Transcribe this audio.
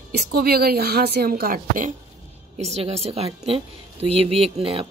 इसको भी अगर यहाँ से हम काटते हैं, इस जगह से काटते हैं, तो ये भी एक नया।